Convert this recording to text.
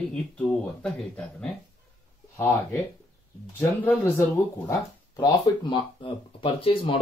ಇತ್ತು ಅಂತ ಹೇಳ್ತಾ ಇದ್ದಾನೆ. ಹಾಗೆ ಜನರಲ್ ರಿಸರ್ವ್ ಕೂಡ ಪ್ರಾಫಿಟ್ ಪರ್ಚೇಸ್.